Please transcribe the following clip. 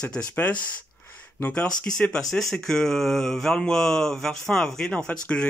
Cette espèce. Donc alors ce qui s'est passé, c'est que vers fin avril, en fait, ce que j'ai